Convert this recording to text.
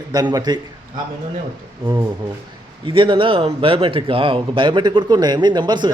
దాన్ని బట్టి. ఆ మెనూనే వస్తుంది. ఓహో, ఇదేనా బయోమెట్రిక్? ఒక బయోమెట్రిక్ కూడా ఉన్నాయి మీ నెంబర్స్.